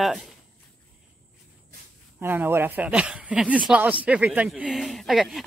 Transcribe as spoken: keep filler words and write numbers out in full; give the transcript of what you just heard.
I don't know what I found out. I just lost everything. Okay.